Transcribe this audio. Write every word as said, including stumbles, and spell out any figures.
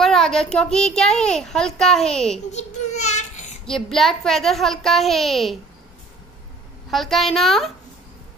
आ गया क्योंकि ये क्या है, हल्का है। ये ब्लैक फेदर हल्का है, हल्का है ना।